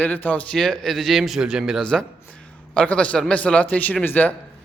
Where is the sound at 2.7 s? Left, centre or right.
Left.